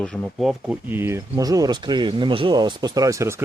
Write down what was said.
Продовжимо плавку і, можливо, розкрию, неможливо, але постараюся розкрити.